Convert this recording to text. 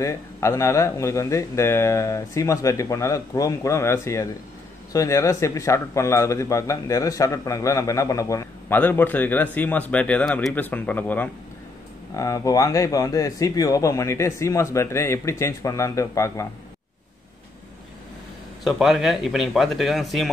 அதனால் உங்களுக்கு வந்து இந்த சிமாஸ் பேட்டரி போனால குரோம் கூட வேலை செய்யாது. ஸோ இந்த எரர்ஸ் எப்படி ஷார்ட் அவுட் பண்ணலாம் அதை பற்றி பார்க்கலாம். இந்த errors short out பண்ணக்குள்ள நம்ம என்ன பண்ண போகிறோம், மதர் போர்ட்ஸில் இருக்கிற சிமாஸ் பேட்டரியை தான் நம்ம ரீப்ளேஸ்மெண்ட் பண்ண போகிறோம். இப்போ வாங்க, இப்போ வந்து சிபியூ ஓப்பன் பண்ணிவிட்டு சிமாஸ் பேட்டரியை எப்படி சேஞ்ச் பண்ணலான்ட்டு பார்க்கலாம். ஸோ பாருங்கள், இப்போ நீங்கள் பார்த்துட்டு இருக்காங்க.